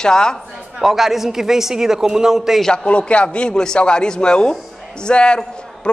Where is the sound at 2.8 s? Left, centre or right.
Left.